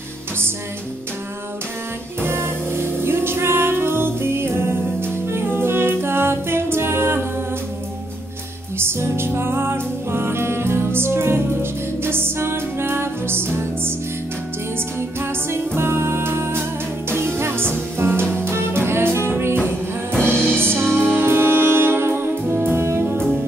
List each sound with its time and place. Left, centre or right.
2.2 s music: right
8.7 s music: right
15.0 s music: right